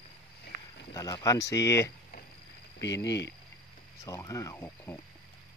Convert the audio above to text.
ตันละ 1,400 ปีนี้ 2566